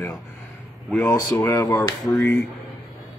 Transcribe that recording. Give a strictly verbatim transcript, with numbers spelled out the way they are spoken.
Now, we also have our free